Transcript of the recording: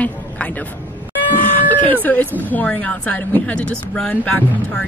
Kind of. Okay, so it's pouring outside and we had to just run back from Target.